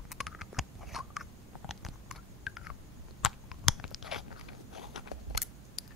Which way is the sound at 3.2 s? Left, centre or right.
Left.